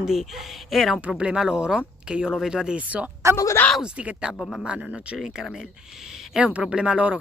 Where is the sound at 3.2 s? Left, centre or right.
Right.